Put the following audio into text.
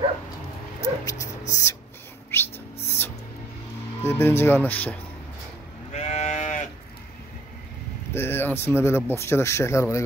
Birinci qarın eşək. Arasında belə bozkər eşəklər var.